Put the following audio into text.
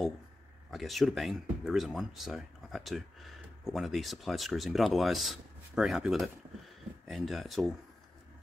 I guess should have been, there isn't one, so I've had to put one of the supplied screws in, but otherwise very happy with it, and it's all